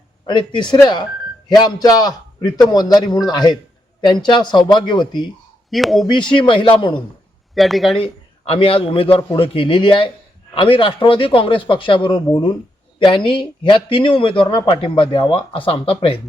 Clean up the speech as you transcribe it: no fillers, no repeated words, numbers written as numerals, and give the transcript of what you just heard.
आणि तिसऱ्या ह्या आमच्या प्रीतम वंजारी म्हणून आहेत, त्यांच्या सौभाग्यवती ही OBC महिला म्हणून त्या ठिकाणी आम्ही आज उमेदवार पुढे केलेली आहे. आम्ही राष्ट्रवादी काँग्रेस पक्षाबरोबर बोलून त्यांनी ह्या तिन्ही उमेदवारांना पाठिंबा द्यावा असा आमचा प्रयत्न.